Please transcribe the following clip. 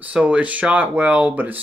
So it's shot well, but it's